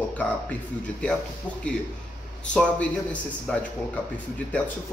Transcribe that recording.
Colocar perfil de teto, porque só haveria necessidade de colocar perfil de teto se